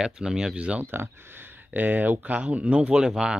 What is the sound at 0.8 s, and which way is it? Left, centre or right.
Speech, right.